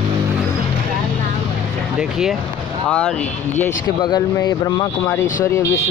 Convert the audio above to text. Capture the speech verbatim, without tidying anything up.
देखिए, और ये इसके बगल में ये ब्रह्मा कुमारी ईश्वरीय विश्व।